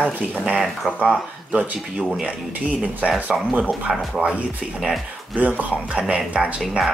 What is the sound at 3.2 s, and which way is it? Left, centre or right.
Speech, right.